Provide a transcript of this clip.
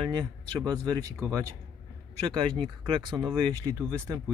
Trzeba zweryfikować przekaźnik klaksonowy, jeśli tu występuje.